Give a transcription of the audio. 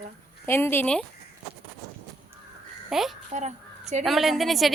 എന്തിന്? നമ്മൾ എന്തിന് ചെടി?